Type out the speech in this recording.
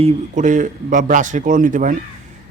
করে বা ব্রাশে করেও নিতে পারেন।